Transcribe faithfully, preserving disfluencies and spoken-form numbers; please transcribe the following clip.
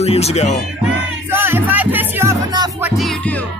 Years ago. So if I piss you off enough, what do you do?